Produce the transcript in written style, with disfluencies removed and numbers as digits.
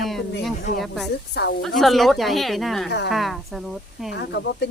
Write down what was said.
คุณแม่ ยังเสียไป รู้สึกเศร้า มัน ยังเสียใจไปนำค่ะ สลดแห้ง ก็บ่เป็น